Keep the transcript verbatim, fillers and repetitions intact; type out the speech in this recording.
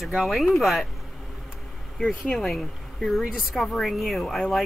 Are going, but you're healing. You're rediscovering you. I like.